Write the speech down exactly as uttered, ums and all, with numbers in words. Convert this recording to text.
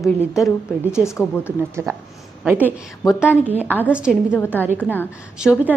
వీళ్ళిద్దరూ పెళ్లి చేసుకోబోతున్నట్లుగా. అయితే మొత్తానికి ఆగస్టు ఎనిమిదవ తారీఖున శోభిత.